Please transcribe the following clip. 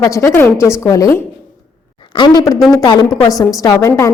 పచ్చగా గ్రైండ్ చేసుకోవాలి. అండ్ ఇప్పుడు దీన్ని తాలింపు కోసం స్టవ్ పైన ప్యాన్.